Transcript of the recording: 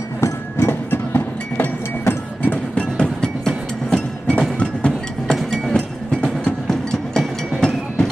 (no speech)